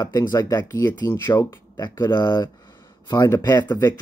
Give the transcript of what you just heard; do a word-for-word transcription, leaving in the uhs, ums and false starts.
Things like that guillotine choke that could uh, find a path to victory.